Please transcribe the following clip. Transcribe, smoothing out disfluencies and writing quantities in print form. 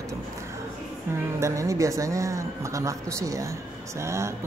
Dan ini biasanya makan waktu sih ya. Saya.